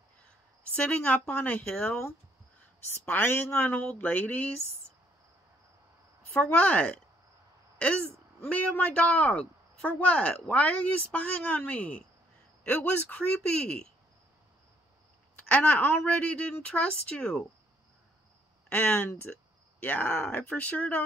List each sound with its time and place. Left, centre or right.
0.7 s a man's voice: left
3.1 s a man's voice: left
6.3 s a man's voice: left
8.5 s a man's voice: centre
15.4 s a woman's voice: left
18.7 s a man's voice: left